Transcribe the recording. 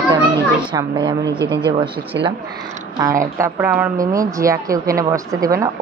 আমি নিজের সামনে আমি নিজে নিজে বসেছিলাম। আর তারপরে আমার মিমি জিয়াকে ওখানে বসতে দেবে না।